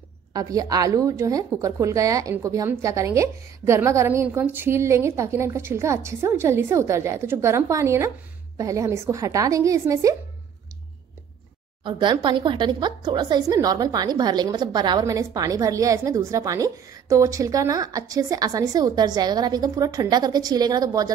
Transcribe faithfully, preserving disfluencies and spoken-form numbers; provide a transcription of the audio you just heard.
अब ये आलू जो है कुकर खुल गया है, इनको भी हम क्या करेंगे, गर्मा गर्म ही इनको हम छील लेंगे ताकि ना इनका छिलका अच्छे से और जल्दी से उतर जाए। तो जो गर्म पानी है ना, पहले हम इसको हटा देंगे इसमें से, और गर्म पानी को हटाने के बाद थोड़ा सा इसमें नॉर्मल पानी भर लेंगे, मतलब बराबर मैंने इस पानी भर लिया है इसमें दूसरा पानी, तो छिलका ना अच्छे से आसानी से उतर जाएगा। अगर आप एकदम पूरा ठंडा करके छीलेंगे ना तो बहुत